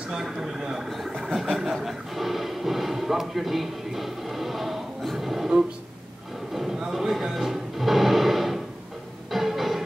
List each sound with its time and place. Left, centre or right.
0.1 s speech: centre
0.8 s music: centre
6.5 s a sound: centre
6.9 s music: centre